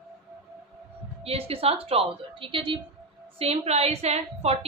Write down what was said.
ये इसके साथ ट्राउज़र, ठीक है जी। सेम प्राइस है।